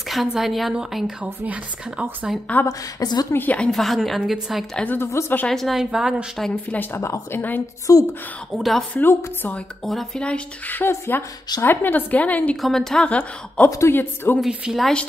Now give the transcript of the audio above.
Es kann sein, ja, nur einkaufen, ja, das kann auch sein, aber es wird mir hier ein Wagen angezeigt. Also du wirst wahrscheinlich in einen Wagen steigen, vielleicht aber auch in einen Zug oder Flugzeug oder vielleicht Schiff, ja. Schreib mir das gerne in die Kommentare, ob du jetzt irgendwie vielleicht